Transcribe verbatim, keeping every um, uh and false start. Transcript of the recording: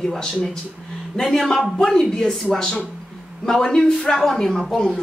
W'aso n'akyi na nneɛma bɔne bi asi w'aso ma w'ani mfira wɔ nneɛma bɔne no.